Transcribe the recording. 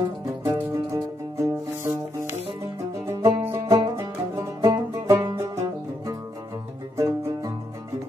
(no speech)